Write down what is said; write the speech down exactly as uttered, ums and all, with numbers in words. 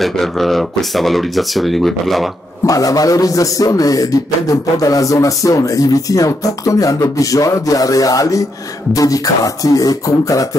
Per questa valorizzazione di cui parlava? Ma la valorizzazione dipende un po' dalla zonazione. I vitigni autoctoni hanno bisogno di areali dedicati e con caratteristiche.